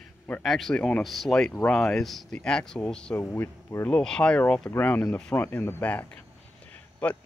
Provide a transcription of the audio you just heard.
We're actually on a slight rise, the axles, so we're a little higher off the ground in the front and the back. But